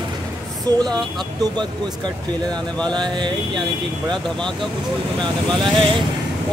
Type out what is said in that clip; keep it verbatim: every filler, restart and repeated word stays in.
सोलह अक्टूबर को इसका ट्रेलर आने वाला है, यानी कि एक बड़ा धमाका कुछ दिनों में आने वाला है।